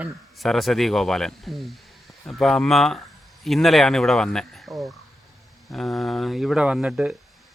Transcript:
സരസ്വതി ഗോപാലൻ. അപ്പോൾ അമ്മ ഇന്നലെയാണ് ഇവിടെ വന്നത്. ഇവിടെ വന്നിട്ട്